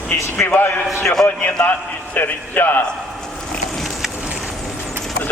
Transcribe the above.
І співають сьогодні наші серця.